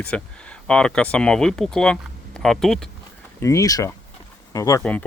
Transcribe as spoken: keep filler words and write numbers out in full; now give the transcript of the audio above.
Арка сама випукла, а тут ніша. Отак вам.